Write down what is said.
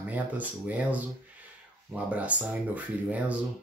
Ferramentas, o Enzo. Um abração aí, meu filho Enzo.